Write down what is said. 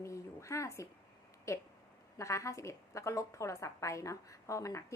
มีอยู่ 51 นะคะ 51 แล้วก็ลบโทรศัพท์ไปเนาะเพราะมันหนัก